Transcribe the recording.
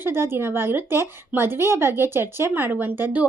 ದಿನವಾಗಿರುತ್ತೆ. ಮದುವೆಯ ಬಗ್ಗೆ ಚರ್ಚೆ ಮಾಡುವಂಥದ್ದು.